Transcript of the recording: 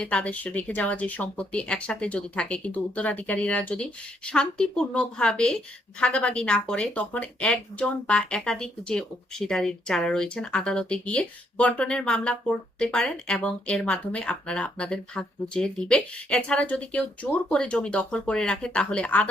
তাদের রেখে যাওয়া যে সম্পত্তি একসাথে যদি থাকে, কিন্তু উত্তরাধিকারীরা যদি শান্তিপূর্ণভাবে ভাগাভাগি না করে, তখন একজন বা একাধিক যে অংশীদারি যারা রয়েছেন আদালতে গিয়ে বন্টনের মামলা করতে পারেন এবং এর মাধ্যমে আপনারা আপনাদের ভাগ বুঝিয়ে দিবে। এছাড়া যদি কেউ জোর করে জমি দখল করে রাখে, তাহলে